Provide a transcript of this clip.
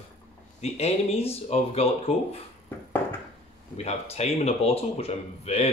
The Enemies of Gullet Cove. We have Time in a Bottle, which I'm very